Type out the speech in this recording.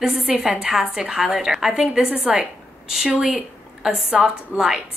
This is a fantastic highlighter. I think this is like truly a soft light.